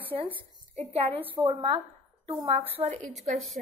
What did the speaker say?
It carries 4 marks, 2 marks for each question.